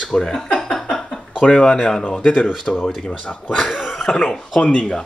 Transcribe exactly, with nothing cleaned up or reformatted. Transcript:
これ。これはね、あの、出てる人が置いてきました。これ、あの、本人が。